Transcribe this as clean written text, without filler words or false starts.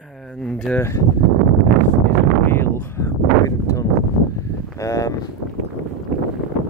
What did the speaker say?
And this is a real wind tunnel.